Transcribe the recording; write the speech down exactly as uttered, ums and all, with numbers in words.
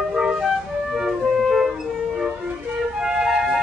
(no speech)